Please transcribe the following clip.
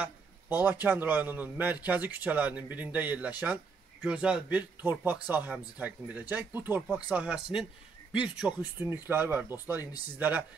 Balakənd rayonunun mərkəzi küçələrinin birində yerləşən gözəl bir torpaq sahəmizi təqdim edəcək. Bu torpaq sahəsinin bir çox üstünlükləri var dostlar. İndi sizlərə